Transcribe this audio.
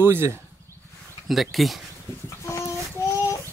ওই যে দেখি।